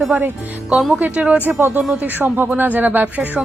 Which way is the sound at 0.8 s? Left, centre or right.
Centre.